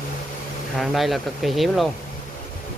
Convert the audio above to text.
Hàng đây là cực kỳ hiếm luôn.